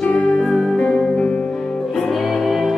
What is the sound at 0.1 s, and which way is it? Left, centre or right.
Music, left.